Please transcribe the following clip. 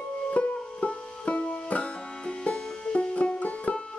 (no speech)